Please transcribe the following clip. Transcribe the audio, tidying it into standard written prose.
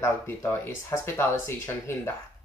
Tawag dito is hospitalization in the